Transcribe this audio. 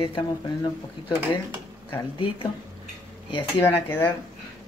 Estamos poniendo un poquito del caldito y así van a quedar.